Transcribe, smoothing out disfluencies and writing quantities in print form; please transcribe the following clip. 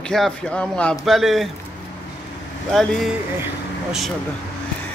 کف یا همون اوله، ولی ماشاءالله.